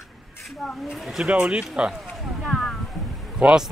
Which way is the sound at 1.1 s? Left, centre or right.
Centre.